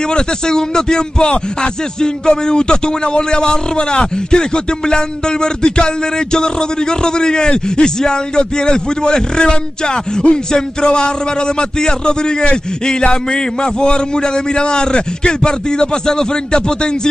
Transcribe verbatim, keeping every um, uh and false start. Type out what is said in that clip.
En este segundo tiempo, hace cinco minutos tuvo una volea bárbara que dejó temblando el vertical derecho de Rodrigo Rodríguez. Y si algo tiene el fútbol es revancha. Un centro bárbaro de Matías Rodríguez y la misma fórmula de Miramar que el partido pasado frente a Potencia.